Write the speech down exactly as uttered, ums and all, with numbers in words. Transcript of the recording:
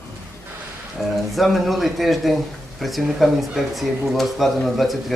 Е, За минулий тиждень працівниками інспекції було складено двадцять три.